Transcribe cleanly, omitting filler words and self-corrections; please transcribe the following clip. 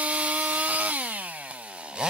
(no speech)